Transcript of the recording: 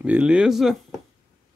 Beleza.